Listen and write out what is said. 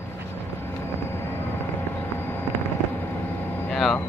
Yan o.